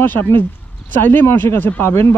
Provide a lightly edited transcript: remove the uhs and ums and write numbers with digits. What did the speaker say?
মাস আপনি চাইলেই মানুষের কাছে পাবেন।